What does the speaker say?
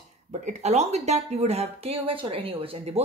But along with that, we would have KOH or NaOH, and they both